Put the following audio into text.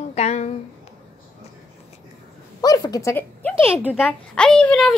Wait a freaking second. You can't do that. I didn't even have a